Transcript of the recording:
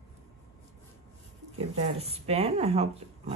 Give that a spin. I hope my